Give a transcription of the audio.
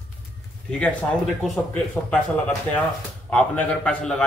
ठीक है। साउंड देखो, सबके सब पैसा लगाते हैं, आपने अगर पैसा लगा।